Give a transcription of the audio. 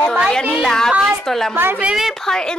Todavía ni la ha visto la movie. My Favorite part in